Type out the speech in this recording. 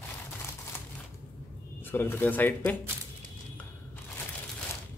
इसको रख देते हैं साइड पे।